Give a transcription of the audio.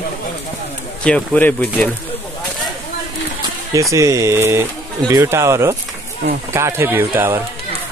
के हो पुरै बुझिएन। यो चाहिँ भ्यू टावर हो, काठे भ्यू टावर।